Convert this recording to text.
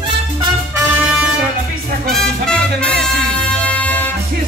Dentro de la pista con sus amigos del mariachi. Así es.